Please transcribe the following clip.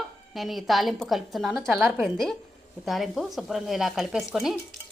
నేను ఈ తాలింపు కలుపుతున్నాను. చల్లారిపోయింది ఈ తాలింపు. శుభ్రంగా ఇలా కలిపేసుకొని.